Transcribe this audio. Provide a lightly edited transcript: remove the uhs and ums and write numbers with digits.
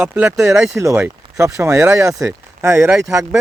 Top player তো এরাই ছিল ভাই, সব সময় এরাই আছে, হ্যাঁ এরাই থাকবে।